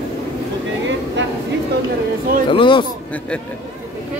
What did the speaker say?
Porque llegué taxista, me regresó. Saludos.